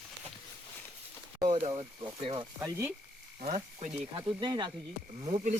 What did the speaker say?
કલજી. હા? કોઈ દેખાતું જ નહીં નાથુજી. હું પેલી.